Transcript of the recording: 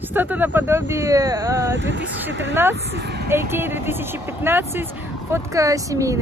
Что-то наподобие 2013, AK 2015, фотка семейная.